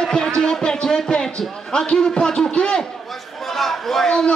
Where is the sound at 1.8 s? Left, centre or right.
Left.